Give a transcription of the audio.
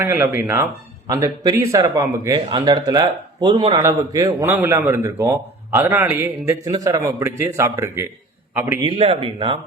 அப்படின்னா அந்த பெரிய சாரப்பாம்புக்கு அந்த இடத்துல போதுமான அளவுக்கு உணவு இல்லாமல் இருந்திருக்கும். அதனாலேயே இந்த சின்ன சாரப்பாம்பை பிடிச்சி சாப்பிட்ருக்கு. அப்படி இல்லை அப்படின்னா